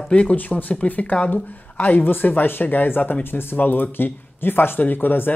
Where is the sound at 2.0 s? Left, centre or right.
Left.